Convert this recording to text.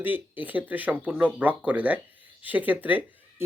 যদি এক্ষেত্রে সম্পূর্ণ ব্লক করে দেয়, সেক্ষেত্রে।